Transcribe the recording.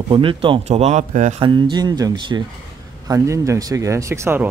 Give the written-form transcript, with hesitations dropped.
범일동 조방 앞에 한진정식에 식사로